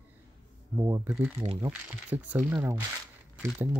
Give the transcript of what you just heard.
Mua phải biết nguồn gốc xuất xứ nó đâu, chứ tránh.